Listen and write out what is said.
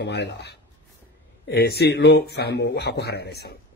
Soomaalida ah, si loo fahmo waxa ku hareeraysan.